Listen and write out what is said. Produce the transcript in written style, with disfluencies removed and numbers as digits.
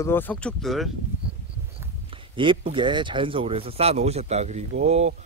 석축들 예쁘게 자연석으로 해서 쌓아 놓으셨다. 그리고